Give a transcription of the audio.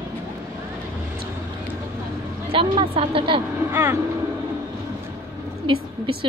जम्मा सातवटा। 20।